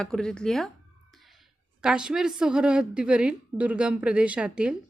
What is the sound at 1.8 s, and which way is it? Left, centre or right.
A woman's voice, centre.